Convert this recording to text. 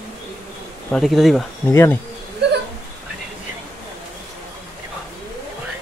Party কেতিয়া দিবা? নিদিয়া নি?